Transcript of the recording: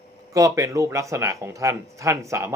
ก็เป็นรูปลักษณะของท่าน ท่านสามารถ